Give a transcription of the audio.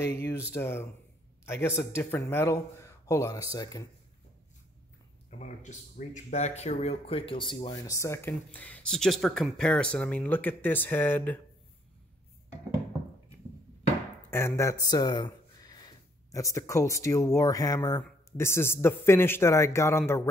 They used, I guess, a different metal. Hold on a second. I'm gonna just reach back here real quick. You'll see why in a second. This is just for comparison. I mean, look at this head. And that's the Cold Steel Warhammer. This is the finish that I got on the